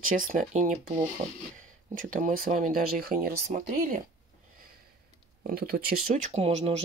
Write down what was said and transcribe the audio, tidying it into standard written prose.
Честно и неплохо. Ну, что-то мы с вами даже их и не рассмотрели. Вот тут вот чешуечку можно уже.